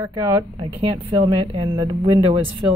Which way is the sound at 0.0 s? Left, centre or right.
Centre.